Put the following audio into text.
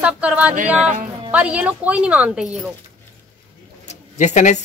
सब करवा दिया, पर ये लोग कोई नहीं मानते। ये लोग जिस तरह।